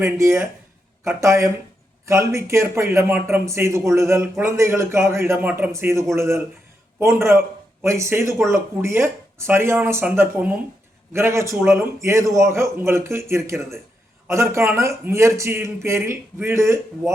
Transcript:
வேண்டிய கட்டாயம், கல்விக்கேற்ப இடமாற்றம் செய்து கொள்ளுதல், குழந்தைகளுக்காக இடமாற்றம் செய்து கொள்ளுதல் போன்றவை செய்து கொள்ளக்கூடிய சரியான சந்தர்ப்பமும் கிரக சூழலும் ஏதுவாக உங்களுக்கு இருக்கிறது. அதற்கான முயற்சியின் பேரில் வீடு.